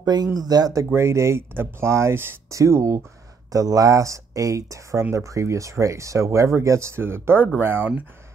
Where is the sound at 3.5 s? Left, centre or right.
Right.